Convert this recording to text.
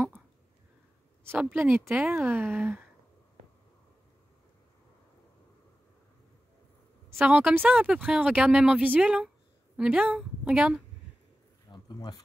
Sur le planétaire, ça rend comme ça à peu près, hein. Regarde même en visuel. Hein. On est bien, hein. Regarde. Un peu moins.